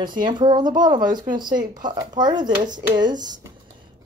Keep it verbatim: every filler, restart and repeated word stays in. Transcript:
There's the Emperor on the bottom. I was gonna say part of this is